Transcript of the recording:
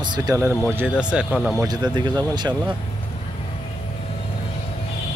হসপিটালের মসজিদ আছে, এখন মসজিদের দিকে যাবো ইনশাআল্লাহ।